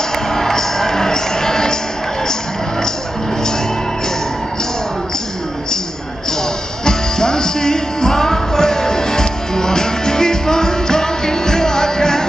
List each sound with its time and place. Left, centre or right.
0.3 s music: centre
6.8 s music: left